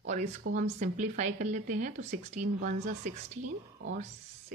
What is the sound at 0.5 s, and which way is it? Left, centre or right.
Speech, right.